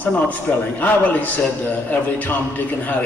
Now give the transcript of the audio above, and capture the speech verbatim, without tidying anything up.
An odd spelling. Ah, well, he said, uh, every Tom, Dick and Harry.